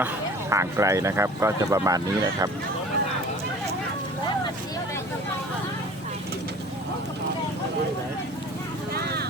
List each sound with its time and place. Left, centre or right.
0.5 s speech: centre
9.0 s vehicle: right